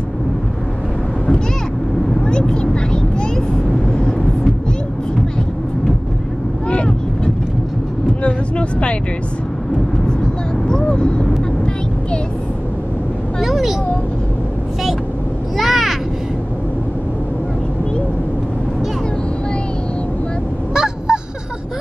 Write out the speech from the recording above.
Yeah, spiders. Yeah. No, there's no spiders. Spiders. Noli, say laugh. Yeah.